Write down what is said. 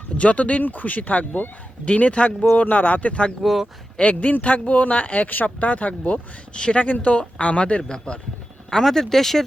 যতদিন খুশি থাকবো, দিনে থাকবো না রাতে থাকবো, একদিন থাকবো না এক সপ্তাহ থাকবো, সেটা কিন্তু আমাদের ব্যাপার। আমাদের দেশের।